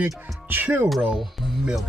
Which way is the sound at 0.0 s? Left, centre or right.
Right.